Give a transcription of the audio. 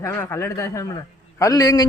கல்லெடுத்தா. கல் எங்க?